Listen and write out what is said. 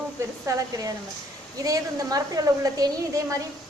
பெருசாலாம் கிடையாது. நம்ம இதே இது இந்த மரத்துகளில் உள்ள தேனியும் இதே மாதிரி.